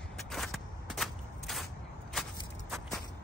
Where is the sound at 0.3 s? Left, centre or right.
Centre.